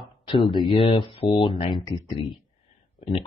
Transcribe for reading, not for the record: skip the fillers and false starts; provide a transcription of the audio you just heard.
Till the year 493. In